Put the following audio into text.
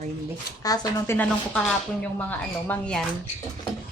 Kaso nung tinanong ko kahapon yung mga ano, mangyan,